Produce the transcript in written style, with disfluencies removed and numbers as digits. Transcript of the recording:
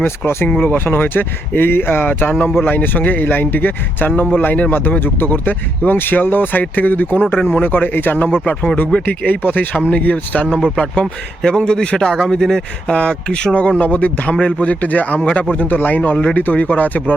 ক্রসিংগুলো বসানো হয়েছে এই 4 নম্বর লাইনের সঙ্গে এই লাইনটিকে 4 নম্বর লাইনের মাধ্যমে যুক্ত করতে। এবং শিয়ালদহ সাইড থেকে যদি কোনো ট্রেন মনে করে এই 4 নম্বর প্ল্যাটফর্মে ঢুকবে, ঠিক এই পথেই সামনে গিয়ে 4 নম্বর প্ল্যাটফর্ম। এবং যদি সেটা আগামী দিনে কৃষ্ণনগর নবদ্বীপ ধাম রেল প্রজেক্টে যে আমঘাটা পর্যন্ত লাইন অলরেডি তৈরি করা আছে, ব্রড